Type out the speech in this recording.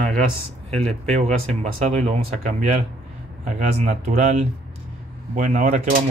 Gas LP o gas envasado y lo vamos a cambiar a gas natural. Bueno, ahora qué vamos